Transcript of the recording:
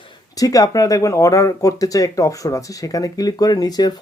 ঠিক আপনারা দেখবেন অর্ডার করতে চাই একটা অপশন আছে, সেখানে ক্লিক করে নিচের